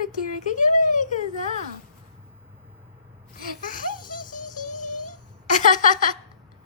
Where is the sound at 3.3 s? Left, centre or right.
Left.